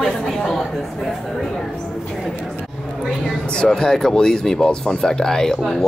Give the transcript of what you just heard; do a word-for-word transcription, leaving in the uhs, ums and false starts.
So I've had a couple of these meatballs. Fun fact, I love.